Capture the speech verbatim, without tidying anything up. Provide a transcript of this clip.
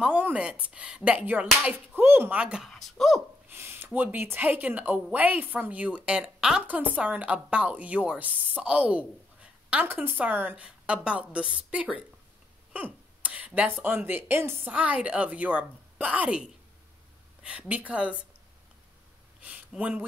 Moment that your life, oh my gosh, ooh, would be taken away from you. And I'm concerned about your soul. I'm concerned about the spirit hmm, that's on the inside of your body. Because when we